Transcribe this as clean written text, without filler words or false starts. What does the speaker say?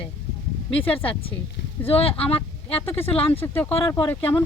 বিচার চাচ্ছি যে আমাকে এত কিছু লাঞ্ছিত করার পরে কেমন।